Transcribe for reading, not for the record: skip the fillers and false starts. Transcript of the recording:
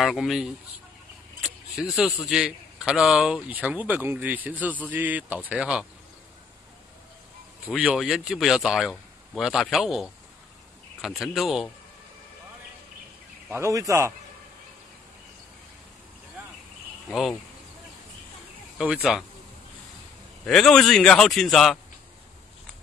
我们新手司机开了1500公里的新手司机倒车哈，注意哦，眼睛不要眨哟，莫要打飘哦，看称头哦。哪个位置啊？哦，这个位置啊，那个位置应该好停噻。